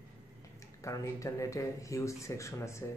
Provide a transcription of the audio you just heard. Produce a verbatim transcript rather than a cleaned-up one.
কারণ ইন্টারনেটে huge section আছে।